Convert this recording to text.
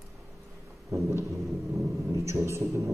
Он говорит, ничего особенного.